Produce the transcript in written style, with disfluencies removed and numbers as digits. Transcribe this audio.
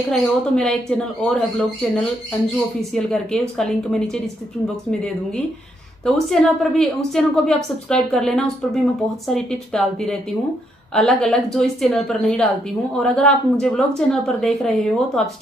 रहे हो तो मेरा एक चैनल और है, blog channel Anju official करके, उसका लिंक मैं नीचे डिस्क्रिप्शन बॉक्स में दे दूंगी। तो उस चैनल को भी आप सब्सक्राइब कर लेना, उस पर भी मैं बहुत सारी टिप्स डालती रहती हूँ अलग अलग, जो इस चैनल पर नहीं डालती हूँ। और अगर आप मुझे ब्लॉग चैनल पर देख रहे हो तो आप